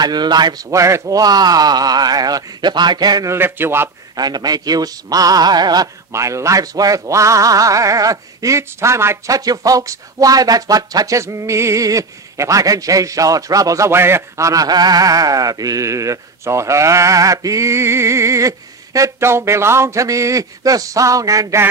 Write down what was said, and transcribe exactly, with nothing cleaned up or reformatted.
Life's worthwhile if I can lift you up and make you smile. My life's worthwhile. Each time I touch you folks, why, that's what touches me. If I can chase your troubles away, I'm happy, so happy. It don't belong to me, the song and dance.